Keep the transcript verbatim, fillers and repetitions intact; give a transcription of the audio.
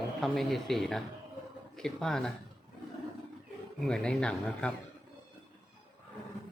พระมเหสีนะ คิดว่านะ เหมือนในหนังนะครับ